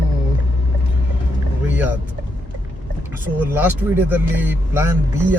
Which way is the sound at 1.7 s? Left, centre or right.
Centre.